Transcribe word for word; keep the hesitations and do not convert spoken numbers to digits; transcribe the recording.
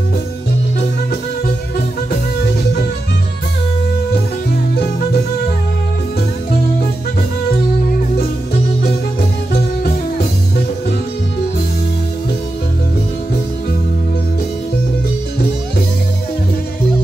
(no speech)